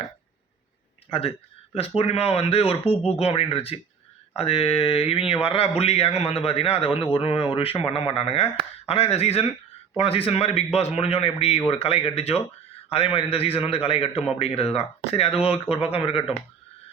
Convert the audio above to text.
அது ப்ளஸ் பூர்ணிமா வந்து ஒரு பூ பூக்கும் அப்படின்றுச்சு. அது இவங்க வர்ற புள்ளி கேங்கும் வந்து பார்த்திங்கன்னா அதை வந்து ஒரு ஒரு விஷயம் பண்ண மாட்டானுங்க. ஆனால் இந்த சீசன் போன சீசன் மாதிரி பிக் பாஸ் முடிஞ்சோன்னே எப்படி ஒரு களை கட்டுச்சோ அதே மாதிரி இந்த சீசன் வந்து களை கட்டும் அப்படிங்கிறது தான். சரி, அது ஒரு பக்கம் இருக்கட்டும்.